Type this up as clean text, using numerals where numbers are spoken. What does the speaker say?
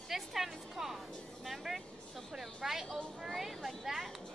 This time it's calm, remember? So put it right over it like that.